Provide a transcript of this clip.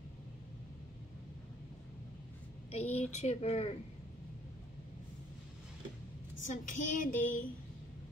A YouTuber some candy.